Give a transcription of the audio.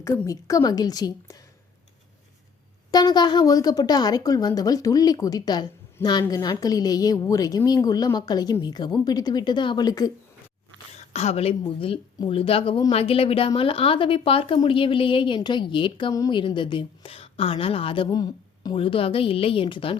மிக்க மகிழ்ச்சி. தனக்காக ஒதுக்கப்பட்ட அறைக்குள் வந்தவள் துள்ளி குதித்தாள். 4 நாட்களிலேயே ஊரையும் இங்குள்ள மக்களையும் மிகவும் பிடித்துவிட்டது அவளுக்கு. அவளை முழுதாகவும் மகிழ விடாமல் ஆதவை பார்க்க முடியவில்லையே என்ற ஏக்கமும் இருந்தது. ஆனால் ஆதவும் முழுதாக இல்லை என்றுதான்.